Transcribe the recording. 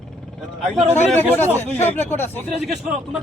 সব রেকর্ড আছে, সব রেকর্ড আছে। ওসিরে জিজ্ঞেস করো তোমার।